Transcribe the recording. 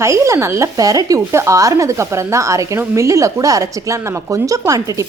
கையில் நல்லா பெரட்டி விட்டு ஆறுனதுக்கு அப்புறம் தான் அரைக்கணும். மில்லில் கூட அரைச்சிக்கலாம். நம்ம கொஞ்சம் குவான்டிட்டி.